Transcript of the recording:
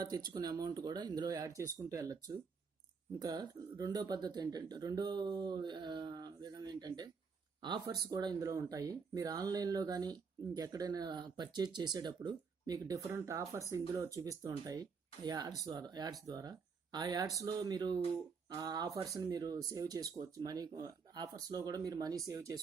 తెచ్చుకునే అమౌంట్ కూడా ఇందులో యాడ్ చేసుకుంటూ వెళ్ళొచ్చు. ఇంకా రెండో పద్ధతి ఏంటంటే, రెండో విధం ఏంటంటే ఆఫర్స్ కూడా ఇందులో ఉంటాయి. మీరు ఆన్లైన్లో కానీ ఇంకెక్కడైనా పర్చేజ్ చేసేటప్పుడు మీకు డిఫరెంట్ ఆఫర్స్ ఇందులో చూపిస్తూ ఉంటాయి యాడ్స్ ద్వారా. ఆ యాడ్స్లో మీరు ఆ ఆఫర్స్ని మీరు సేవ్ చేసుకోవచ్చు. మనీ ఆఫర్స్లో కూడా మీరు మనీ సేవ్ చేసుకోవచ్చు.